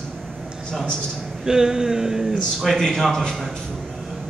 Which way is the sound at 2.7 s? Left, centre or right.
Centre.